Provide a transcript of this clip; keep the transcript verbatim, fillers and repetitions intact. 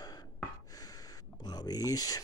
Puna viisi.